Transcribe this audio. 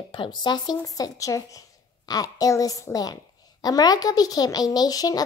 Processing Center at Ellisland. America became a nation of